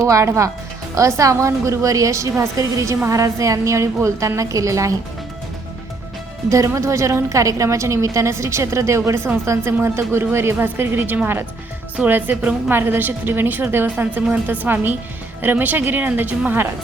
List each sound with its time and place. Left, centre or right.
0.1 s a woman's voice: right
6.5 s a woman's voice: right; by 12.7 s centre
12.7 s speech: right